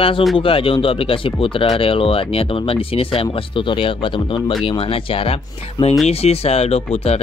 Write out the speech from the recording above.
Langsung buka aja untuk aplikasi Putra Reloadnya teman-teman. Di sini saya mau kasih tutorial kepada teman-teman bagaimana cara mengisi saldo Putra.